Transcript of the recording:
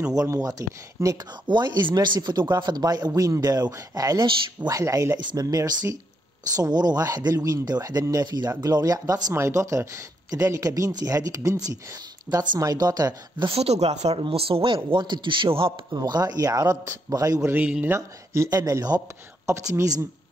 هو المواطن. نيك: Why is Mercy photographed by a window؟ علاش واحد العائلة اسمها ميرسي صوروها حدا ال window، حدا النافذة؟ جلوريا: That's my daughter. ذلك بنتي، هذيك بنتي. That's my daughter. The photographer، المصور، wanted to show hope، بغى يعرض، بغى يوري لنا الأمل، hope، optimism.